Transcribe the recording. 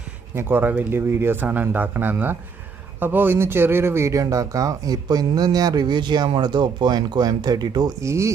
ഞാൻ കുറേ വലിയ വീഡിയോസാണ് ഉണ്ടാക്കണമെന്ന്. അപ്പോൾ ഇന്ന് ചെറിയൊരു വീഡിയോ ഉണ്ടാക്കാം. ഇപ്പോൾ ഇന്ന് ഞാൻ റിവ്യൂ ചെയ്യാൻ പോണത് Oppo Enco M32. ഈ